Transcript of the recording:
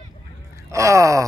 Oh.